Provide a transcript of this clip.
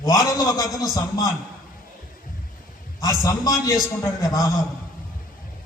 వాళ్ళలో ఒక అతను సల్మాన్. ఆ సల్మాన్ చేసుకుంటాడు రాహాబు.